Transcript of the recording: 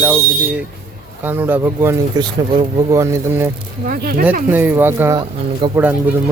આવું બધી કાનુડા ભગવાનની, કૃષ્ણ ભગવાનની તમને નત નવી વાઘા અને કપડાં ને બધું.